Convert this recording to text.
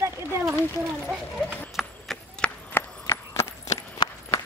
के देवान।